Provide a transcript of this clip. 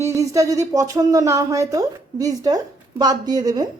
বীজটা যদি পছন্দ না হয় তো বীজটা বাদ দিয়ে দেবেন।